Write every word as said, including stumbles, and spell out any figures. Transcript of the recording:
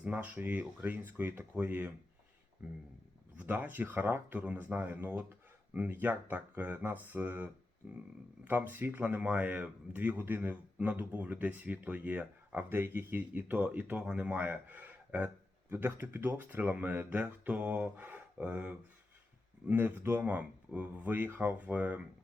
З нашої української такої м, вдачі, характеру, не знаю. Ну от м, як так, е, нас е, м, там світла немає, дві години на добу в людей світло є, а в деяких і, і, то, і того немає. Е, Дехто під обстрілами, дехто е, не вдома, виїхав. е,